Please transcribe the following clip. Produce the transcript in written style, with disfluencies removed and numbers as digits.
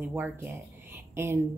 Work at. And